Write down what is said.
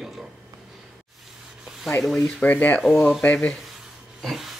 Like the way you spread that oil, baby.